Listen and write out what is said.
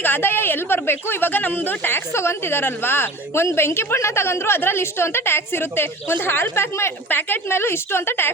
ಆದಾಯ ಎಲ್ಲಿ ಬರಬೇಕು? ಇವಾಗ ನಮ್ದು ಟ್ಯಾಕ್ಸ್ ತಗೊಂತಿದಾರಲ್ವಾ, ಒಂದ್ ಬೆಂಕಿ ಪೊಟ್ಟಣ ತಗೊಂಡ್ರು ಅದ್ರಲ್ಲಿ ಇಷ್ಟು ಅಂತ ಟ್ಯಾಕ್ಸ್ ಇರುತ್ತೆ, ಒಂದ್ ಹಾಲ್ ಪ್ಯಾಕೆಟ್ ಮೇಲೂ ಇಷ್ಟು ಅಂತ ಟ್ಯಾಕ್ಸ್.